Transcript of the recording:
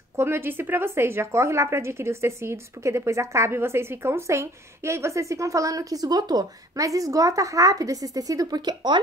Como eu disse pra vocês, já corre lá pra adquirir os tecidos, porque depois acaba e vocês ficam sem. E aí vocês ficam falando que esgotou. Mas esgota rápido esses tecidos, porque olha